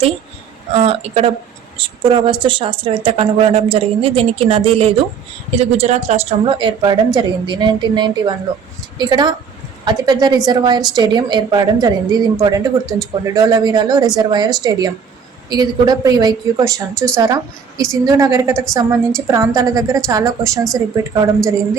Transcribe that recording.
ఇక్కడ పురావస్తు శాస్త్రవేత్త కనుగొనడం జరిగింది. దీనికి నది లేదు. ఇది గుజరాత్ రాష్ట్రంలో ఏర్పడడం జరిగింది 1991లో. ఇక్కడ అతిపెద్ద రిజర్వాయర్ స్టేడియం ఏర్పడడం జరిగింది. ఇది ఇంపార్టెంట్, గుర్తుంచుకోండి. ధోలావీరాలో రిజర్వాయర్ స్టేడియం. ఇది కూడా PYQ question. చూసారా, ఈ సింధు నాగరికతకు సంబంధించి ప్రాంతాల దగ్గర చాలా క్వశ్చన్స్ రిపీట్ కావడం జరిగింది.